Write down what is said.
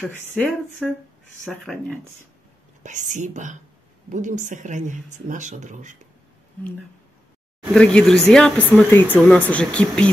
Сердце сохранять. Спасибо. Будем сохранять нашу дружбу. Да. Дорогие друзья, посмотрите, у нас уже кипит.